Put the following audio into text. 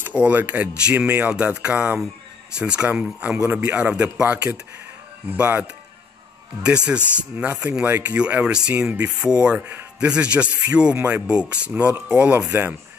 oleg@gmail.com, since I'm gonna be out of the pocket. But this is nothing like you ever seen before. This is just few of my books, not all of them.